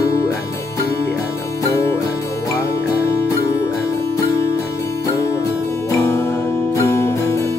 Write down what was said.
Two and a three and a four and a one and two and a three and a four and a one two and a.